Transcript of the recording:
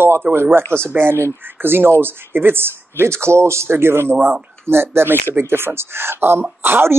Out there with reckless abandon because he knows if it's close, they're giving him the round, and that makes a big difference. How do